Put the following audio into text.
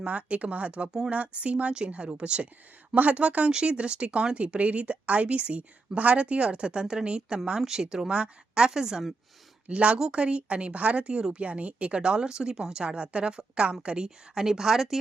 માં એક મહત્વપૂર્ણ સીમાચિહ્નરૂપ છે. મહત્વાકાંક્ષી દૃષ્ટિકોણથી પ્રેરિત આઈબીસી ભારતીય અર્થતંત્રને તમામ ક્ષેત્રોમાં એફએઝમ લાગુ કરી અને ભારતીય રૂપિયાને 1 ડોલર સુધી પહોંચાડવા તરફ કામ કરી અને ભારતીય.